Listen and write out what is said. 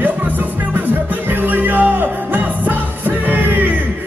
Я бросил смелый взгляд, и милая на санкции.